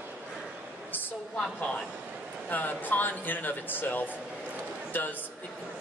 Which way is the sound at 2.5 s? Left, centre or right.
Left.